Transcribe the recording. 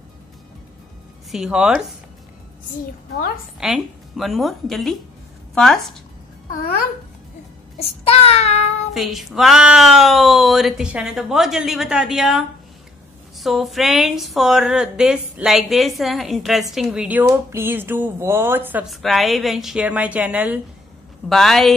Sea horse. Sea horse. And one more, जल्दी fast. Star. Fish. Wow, Ritisha ने तो बहुत जल्दी बता दिया। So friends, for this like this interesting video, please do watch, subscribe and share my channel. Bye.